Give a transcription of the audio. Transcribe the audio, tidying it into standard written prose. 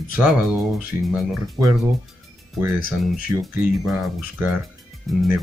Sábado, si mal no recuerdo, pues anunció que iba a buscar